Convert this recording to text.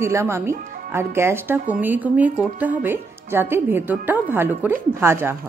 দিলাম আমি। আর গ্যাসটা কমিয়ে কমিয়ে করতে হবে যাতে ভেতরটাও ভালো করে ভাজা হয়।